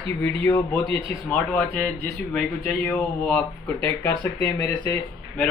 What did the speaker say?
की वीडियो बहुत ही अच्छी स्मार्ट वॉच है, जिस भी भाई को चाहिए हो वो आप कांटेक्ट कर सकते हैं मेरे से। मेरा।